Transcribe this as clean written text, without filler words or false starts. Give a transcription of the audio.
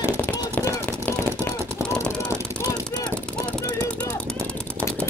Monster! Monster! Monster! Monster! Monster! Use up!